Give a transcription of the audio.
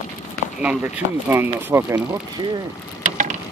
Number two's on the fucking hook here.